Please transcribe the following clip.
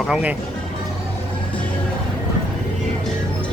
เขาไง